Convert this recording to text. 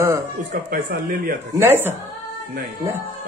उसका पैसा ले लिया था? नहीं सर। नहीं। नहीं।